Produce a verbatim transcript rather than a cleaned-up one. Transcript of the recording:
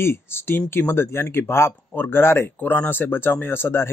Steam की मदद यानी कि भाप और गरारे कोरोना से बचाव में असरदार है।